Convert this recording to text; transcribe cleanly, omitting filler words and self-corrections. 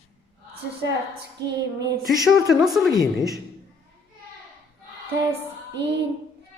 Tişört giymiş. Tişörtü nasıl giymiş? Tesbih.